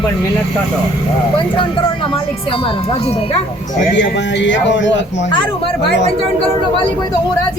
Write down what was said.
પણ મહેનત કરતો. 55 કરોડના માલિક છે અમારા રાજુભાઈ, કા? 51 લાખ. સારું, મારા ભાઈ 55 કરોડનો માલિક હોય તો હું રાજી.